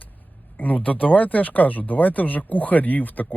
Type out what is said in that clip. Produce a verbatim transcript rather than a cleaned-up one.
Ну, да давайте, я ж кажу, давайте вже кухарів також.